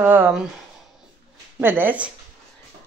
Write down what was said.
Vedeți?